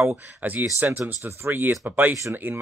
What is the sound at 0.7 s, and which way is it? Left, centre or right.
Speech, right.